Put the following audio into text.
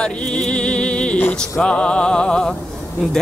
Річка.